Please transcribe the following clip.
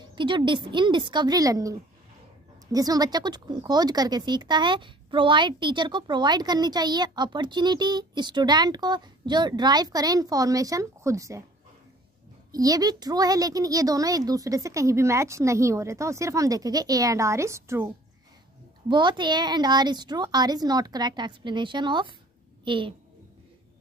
कि जो in discovery learning, जिसमें बच्चा कुछ खोज करके सीखता है, प्रोवाइड टीचर को प्रोवाइड करनी चाहिए अपॉर्चुनिटी स्टूडेंट को जो ड्राइव करें इंफॉर्मेशन खुद से। ये भी ट्रू है, लेकिन ये दोनों एक दूसरे से कहीं भी मैच नहीं हो रहे, तो सिर्फ हम देखेंगे A and R is true, both A and R is true, R is not correct explanation of A.